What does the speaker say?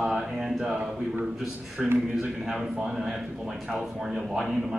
And we were just streaming music and having fun, and I had people in like California logging into my